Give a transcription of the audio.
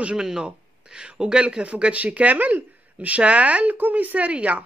منه. وقال لك فوق هادشي كامل مشى للكوميساريه.